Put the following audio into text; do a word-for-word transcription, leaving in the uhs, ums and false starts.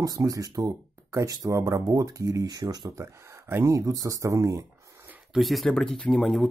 Смысле, что качество обработки или еще что-то. Они идут составные. То есть, если обратить внимание, вот.